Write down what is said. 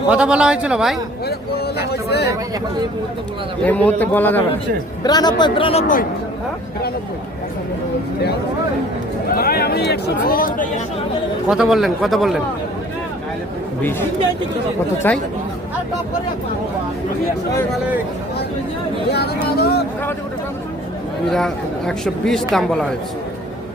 কত বলা হয়েছিল ভাই? এই মুহূর্তে বলা যাবে না। 92, 92। কত বললেন? কত বললেন? 20। কত চাই? 120 দাম বলা হয়েছে।